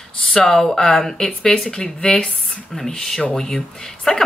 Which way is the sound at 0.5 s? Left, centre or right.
Centre.